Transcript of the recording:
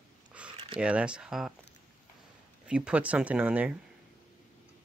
Yeah, that's hot. If you put something on there.